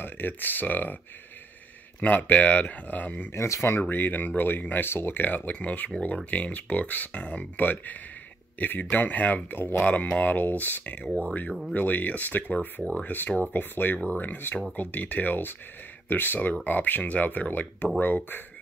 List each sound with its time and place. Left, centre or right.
0.0 s speech: left
2.0 s speech: left
3.3 s speech: left
3.9 s speech: left
5.5 s speech: left